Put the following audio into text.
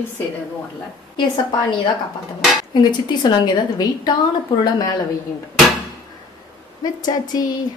எதுவும் வரல. ஏசப்பா நீ தான் காப்பாற்றணும். எங்கள் சித்தி சொன்னாங்க ஏதாவது வெயிட்டான பொருளாக மேலே வையுங்க. வச்சாச்சி.